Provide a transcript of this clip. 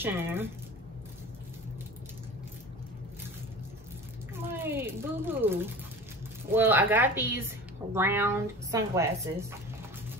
Like, boo-hoo. Well, I got these round sunglasses.